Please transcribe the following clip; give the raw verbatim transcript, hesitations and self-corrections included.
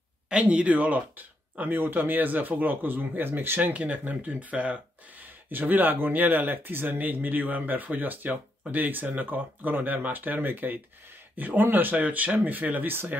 Ennyi idő alatt, amióta mi ezzel foglalkozunk, ez még senkinek nem tűnt fel. És a világon jelenleg tizennégy millió ember fogyasztja a dé iksz ennek a ganodermás termékeit, és onnan se jött semmiféle visszajelzés.